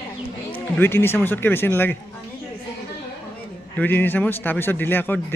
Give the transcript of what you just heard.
2-3 চামুচতকৈ বেছি নালাগে, 2-3 চামুচ। তাৰপিছত দিলে আকৌ।